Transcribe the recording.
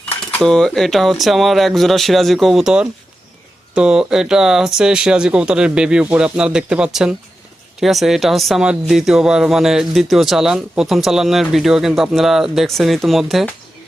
তো এটা হচ্ছে আমার এক জোড়া সিরাজি কবুতর। তো এটা হচ্ছে সিরাজি কবুতরের বেবি, উপরে আপনারা দেখতে পাচ্ছেন, ঠিক আছে। এটা হচ্ছে আমার দ্বিতীয়বার, মানে দ্বিতীয় চালান। প্রথম চালানের ভিডিও কিন্তু আপনারা দেখছেন ইতিমধ্যে।